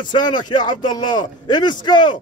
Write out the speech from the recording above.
لسانك يا عبد الله، امسكه.